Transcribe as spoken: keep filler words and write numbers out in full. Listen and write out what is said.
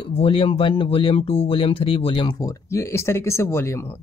Volume one, volume two, volume three, volume four, ये इस तरीके से वॉल्यूम होते।